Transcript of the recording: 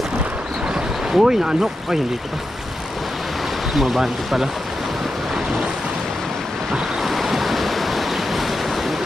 Uy, naanhok. Ay, hindi ito pa. Mabante pala.